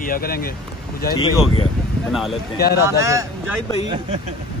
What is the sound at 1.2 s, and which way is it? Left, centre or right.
Speech, centre.